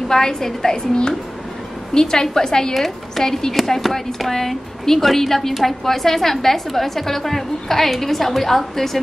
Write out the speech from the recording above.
Device saya letak kat sini. Ni tripod saya. Saya ada tiga tripod. This one. Ni Gorilla punya tripod. Sangat-sangat best sebab macam kalau korang nak buka kan, dia macam boleh alter macam.